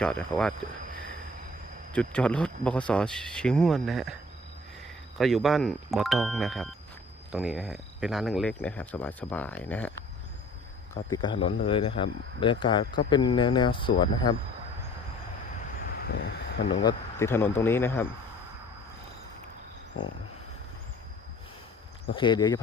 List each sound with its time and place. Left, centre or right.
0.0 s speech: centre
1.9 s speech: centre
5.1 s speech: centre
11.1 s speech: centre
16.0 s speech: left
16.8 s speech: centre
22.1 s speech: centre